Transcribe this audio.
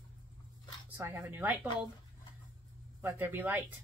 So I have a new light bulb. Let there be light.